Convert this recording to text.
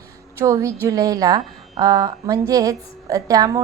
24 जुलैला, म्हणजेच त्यामुळे.